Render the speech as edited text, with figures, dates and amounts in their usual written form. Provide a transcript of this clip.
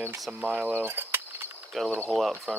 In some Milo. Got a little hole out in front.